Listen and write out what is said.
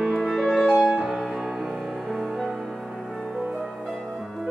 (no speech)